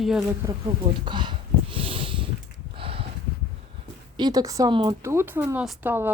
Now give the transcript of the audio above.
Є електропроводка. І так само тут вона стала.